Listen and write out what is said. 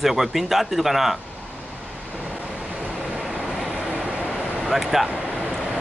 よ。これピント合ってるかな。ほら来た。